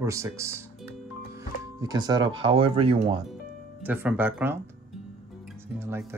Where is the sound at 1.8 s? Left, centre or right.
Centre.